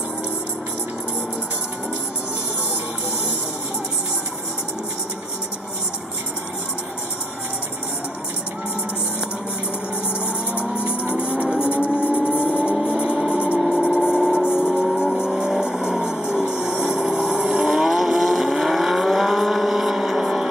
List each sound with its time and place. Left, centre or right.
10.6 s music: right
12.7 s a sound: right
13.3 s music: right
13.6 s music: centre
15.1 s vehicle: centre